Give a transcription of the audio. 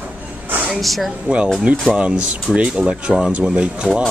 Are you sure? Well, neutrons create electrons when they collide.